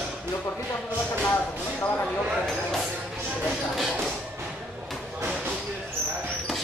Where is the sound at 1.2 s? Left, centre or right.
Left.